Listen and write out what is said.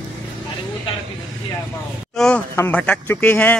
तो हम भटक चुके हैं।